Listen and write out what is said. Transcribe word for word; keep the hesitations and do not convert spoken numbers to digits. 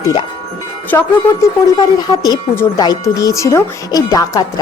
চক্রবর্তী পরিবারের হাতে পুজোর দায়িত্ব দিয়েছিল এই ডাকাতরা।